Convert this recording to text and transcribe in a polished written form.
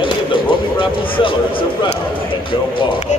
Any of the roaming raffle sellers around Echo Park.